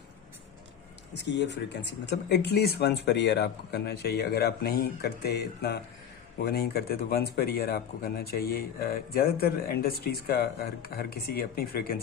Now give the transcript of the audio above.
इसकी ये फ्रीक्वेंसी, मतलब at least once per year आपको करना चाहिए। अगर आप नहीं करते, इतना वो नहीं करते, तो once per year आपको करना चाहिए। ज़्यादातर इंडस्ट्रीज़ का हर किसी की अपनी फ्रीक्वेंसी।